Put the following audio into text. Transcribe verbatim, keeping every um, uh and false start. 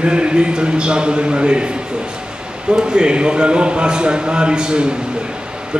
El vientre hinchado de maléficos? ¿Por qué no galopa hacia el mar y se hunde?